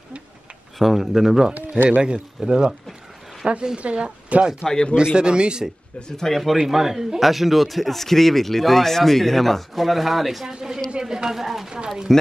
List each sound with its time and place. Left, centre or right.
0.7 s speech: centre
1.1 s speech: centre
1.9 s speech: right
3.7 s speech: right
5.9 s speech: left
6.2 s a man's voice: centre
6.5 s a man's voice: centre
11.0 s a sound: right
11.3 s a man's voice: centre
12.1 s speech: centre